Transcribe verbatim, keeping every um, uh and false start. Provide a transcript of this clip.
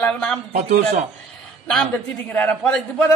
நாம் பத்து வருஷம். நாம் தீட்டிங்கிறாரா போத இது போத.